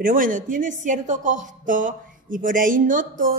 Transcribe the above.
Pero bueno, tiene cierto costo y por ahí no